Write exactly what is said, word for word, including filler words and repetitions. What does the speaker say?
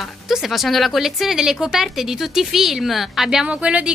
Tu stai facendo la collezione delle coperte di tutti i film. Abbiamo quello di